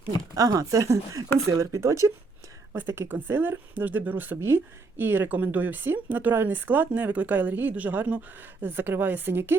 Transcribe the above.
Ні, ага, це консилер під очі. Ось такий консилер. Завжди беру собі і рекомендую всім. Натуральний склад, не викликає алергії, дуже гарно закриває синяки.